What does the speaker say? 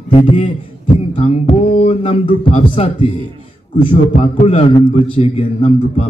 དེ་དུས་ཐེངས་དང་པོ་གནམ་གྲུ་བབས་ས་དེ་སྐུ་ཞབས་བ་ཀུ་ལ་རིན་པོ་ཆེ་གི་གནམ་གྲུ་བབས།